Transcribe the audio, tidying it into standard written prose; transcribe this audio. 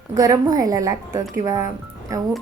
गरम व्हायला लागतं किंवा.